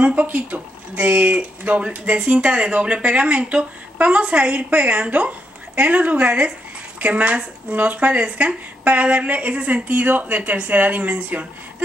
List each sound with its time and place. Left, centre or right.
0.0 s speech: right